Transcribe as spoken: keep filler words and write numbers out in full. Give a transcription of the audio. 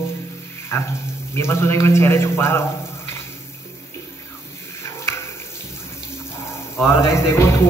अब ये मत सोचना कि मैं चेहरे छुपा रहा हूँ। और गाइस देखो।